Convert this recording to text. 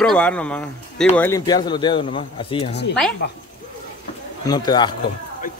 Probar nomás. Digo, es limpiarse los dedos nomás. Así, ajá. Sí, vaya. Va. No te da asco.